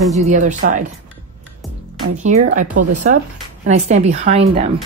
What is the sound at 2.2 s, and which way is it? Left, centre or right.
Speech, right.